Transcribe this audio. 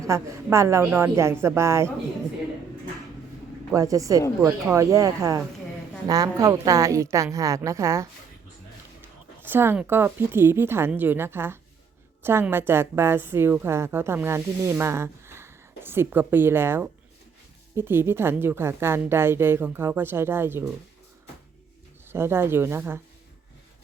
ค่ะ บ้านเรานอนอย่างสบาย กว่าจะเสร็จปวดคอแย่ค่ะ น้ำเข้าตาอีกต่างหากนะคะ ช่างก็พิถีพิถันอยู่นะคะ ช่างมาจากบราซิลค่ะ เขาทำงานที่นี่มา10กว่าปีแล้ว พิถีพิถันอยู่ค่ะ การไดเดยของเขาก็ใช้ได้อยู่ ใช้ได้อยู่นะคะ